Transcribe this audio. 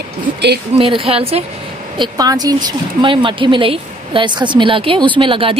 एक मेरे ख्याल से एक 5 इंच मैं मट्टी मिलाई, राइस खस मिला के उसमें लगा दी।